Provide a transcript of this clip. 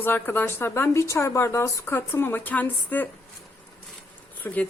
Arkadaşlar, ben bir çay bardağı su kattım ama kendisi de su getirdi.